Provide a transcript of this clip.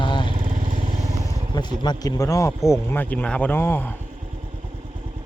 มันสิมากินบ่น้อโพ่งมากินหมาบ่น้อ